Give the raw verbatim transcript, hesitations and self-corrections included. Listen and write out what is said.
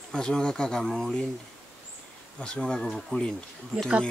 Paswanga kaka murindi. Paswanga ka bukurindi.